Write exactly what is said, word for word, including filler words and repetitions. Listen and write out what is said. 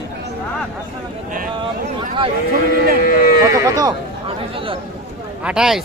কত কত? আঠাইশ।